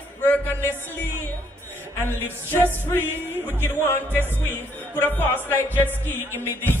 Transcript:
Work honestly and live stress free. Wicked one test we could have passed like jet ski immediately.